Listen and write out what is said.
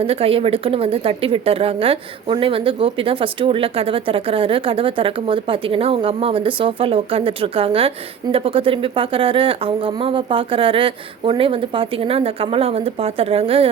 வந்து கையை வெடுக்குன்னு வந்து தட்டி விட்டுறாங்க. உடனே வந்து கோபி தான் ஃபஸ்ட்டு உள்ள கதவை திறக்கிறாரு. கதவை திறக்கும் போது பார்த்தீங்கன்னா அவங்க அம்மா வந்து சோஃபாவில் உட்காந்துட்டு இருக்காங்க. இந்த பக்கம் திரும்பி பார்க்குறாரு, அவங்க அம்மாவை பார்க்குறாரு. உடனே வந்து பார்த்தீங்கன்னா அந்த கமலா வந்து பார்த்துடுறாங்க.